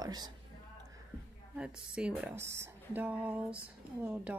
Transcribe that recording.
Let's see what else. Dolls, a little doll.